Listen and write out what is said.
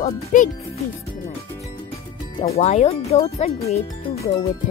A big feast tonight. The wild goats agreed to go with him.